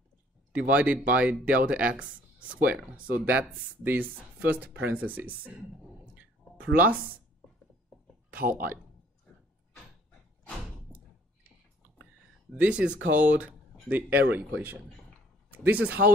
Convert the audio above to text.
divided by delta x squared. So that's this first parenthesis plus tau I. This is called the error equation. This is how